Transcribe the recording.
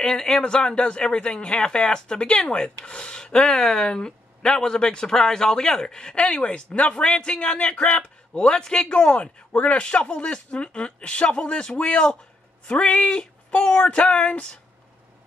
And Amazon does everything half-assed to begin with. And that was a big surprise altogether. Anyways, enough ranting on that crap. Let's get going. We're going to shuffle this wheel 3, 4 times.